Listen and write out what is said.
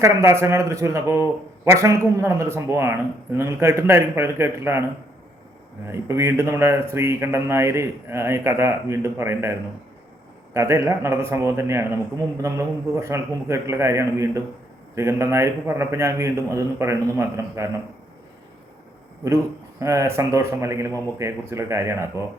നമസ്കാരം, ദാസനാണ് തൃശ്ശൂരിൽ നിന്ന്. അപ്പോൾ വർഷങ്ങൾക്ക് മുമ്പ് നടന്നൊരു സംഭവമാണ്, ഇത് നിങ്ങൾ കേട്ടിട്ടുണ്ടായിരിക്കും, പലരും കേട്ടിട്ടുള്ളതാണ്. ഇപ്പോൾ വീണ്ടും നമ്മുടെ ശ്രീകണ്ഠൻ നായർ ഈ കഥ വീണ്ടും പറയുന്നുണ്ടായിരുന്നു. കഥയല്ല, നടന്ന സംഭവം തന്നെയാണ്. നമ്മൾ മുമ്പ് വർഷങ്ങൾക്ക് മുമ്പ് കേട്ടിട്ടുള്ള കാര്യമാണ്. വീണ്ടും ശ്രീകണ്ഠൻ നായർ ഇപ്പോൾ പറഞ്ഞപ്പോൾ ഞാൻ വീണ്ടും അതൊന്ന് പറയണമെന്ന് മാത്രം. കാരണം ഒരു സന്തോഷം അല്ലെങ്കിൽ മമ്മൂക്കയെ കുറിച്ചുള്ള കാര്യമാണ്. അപ്പോൾ